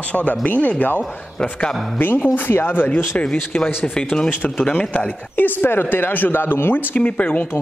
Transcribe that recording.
Solda bem legal para ficar bem confiável ali o serviço que vai ser feito numa estrutura metálica. Espero ter ajudado muitos que me perguntam.